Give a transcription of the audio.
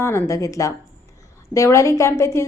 आनंद घेतला. देवळाली कॅम्प येथील.